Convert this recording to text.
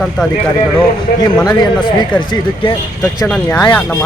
ಅಧಿಕಾರಿಗಳು ಈ ಮನವಿಯನ್ನು ಸ್ವೀಕರಿಸಿ ಇದಕ್ಕೆ ತಕ್ಷಣ ನ್ಯಾಯ ನಮ್ಮ.